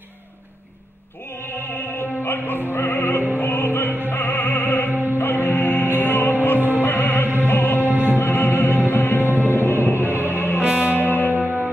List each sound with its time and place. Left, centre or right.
1.8 s music: left
2.7 s opera: left
4.0 s music: left
9.9 s music: right
10.3 s music: left
11.3 s music: right